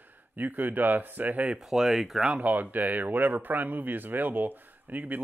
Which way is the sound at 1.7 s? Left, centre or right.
Centre.